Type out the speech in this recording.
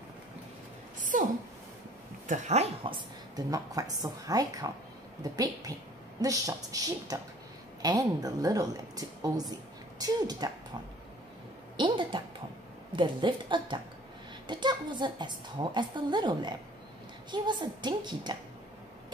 So, the high horse, the not quite so high cow, the big pig, the short sheepdog, and the little lamb took Ozzy to the duck pond. In the duck pond, there lived a duck. The duck wasn't as tall as the little lamb. He was a dinky duck.